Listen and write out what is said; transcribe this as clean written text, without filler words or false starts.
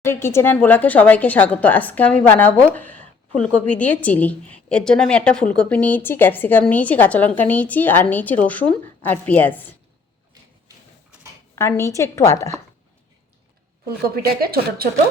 Kitchen and ব্লগে সবাইকে স্বাগত। আজকে আমি বানাবো ফুলকপি দিয়ে চিলি। এর জন্য আমি একটা ফুলকপি নিয়েছি, ক্যাপসিকাম নিয়েছি, কাঁচা লঙ্কা নিয়েছি, আর নিয়েছি রসুন আর পেঁয়াজ, আর নিয়েছি একটু আদা। ফুলকপিটাকে ছোট ছোট